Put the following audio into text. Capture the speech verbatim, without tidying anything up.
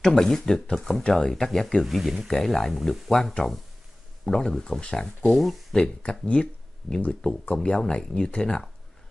Trong bài viết Tuyệt thực cổng trời, tác giả Kiều Duy Vĩnh kể lại một điều quan trọng, đó là người Cộng sản cố tìm cách giết những người tù Công giáo này như thế nào.